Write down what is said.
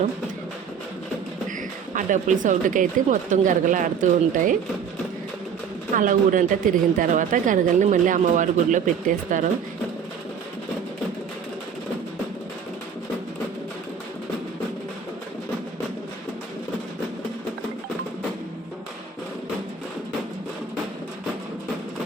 ఆ డప్పుల సౌటుకైతే మొత్తం గరగలు ఆడుతూ ఉంటాయి. అలా ఊరంతా తిరిగిన తర్వాత గరగల్ని మళ్ళీ అమ్మవారి గుడిలో పెట్టేస్తారు.